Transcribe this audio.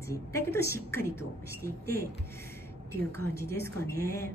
じだけどしっかりとしていてっていう感じですかね。